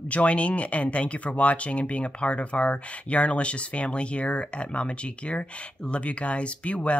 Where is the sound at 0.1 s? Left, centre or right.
Left.